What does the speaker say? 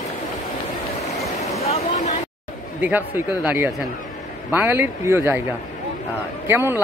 দীঘার সৈকতে দাঁড়িয়ে আছেন, বাঙালির প্রিয় জায়গা, কেমন?